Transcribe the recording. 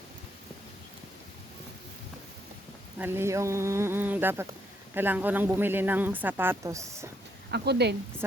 Mali yung dapat kailangan ko nang bumili ng sapatos. Ako din.